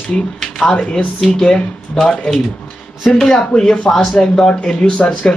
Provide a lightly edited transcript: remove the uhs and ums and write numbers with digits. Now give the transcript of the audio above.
fastrack.lu। Simply आपको ये fastrack.lu search कर।